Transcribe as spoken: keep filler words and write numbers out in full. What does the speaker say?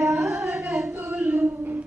హారతులు.